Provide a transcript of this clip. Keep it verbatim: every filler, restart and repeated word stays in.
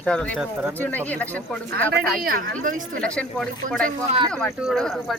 రేపు వచ్చి ఉన్నాయి. ఎలక్షన్ కోడ్ ఉంది కాబట్టి ఆగిపోయింది. Election code code అయిపోగానే వాటి కూడా.